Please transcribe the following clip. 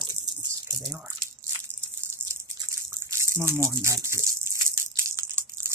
Elegance, they are. One more and that's it.